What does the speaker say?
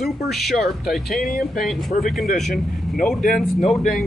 Super sharp titanium paint in perfect condition. No dents, no dings.